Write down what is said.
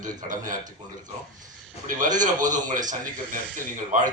கடமையாற்றி கொண்டிருக்கிறோம். இப்படி வருகிற போது உங்களை சந்திக்கிற நேரத்தில் நீங்கள் வாழ்.